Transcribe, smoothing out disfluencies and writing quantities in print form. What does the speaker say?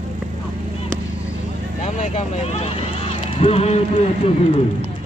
काम नहीं, काम नहीं। बहुत ही अच्छे फील्डिंग।